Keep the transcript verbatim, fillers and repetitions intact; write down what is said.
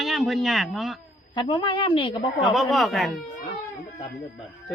ยามเพิ่นยากเนาะ คันบ่มายามนี่ก็บ่พอ ก็บ่พ้อกัน เอามาตำรถบัด